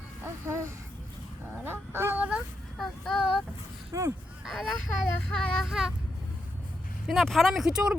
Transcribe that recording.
응. 유나, 바람이 그쪽으로.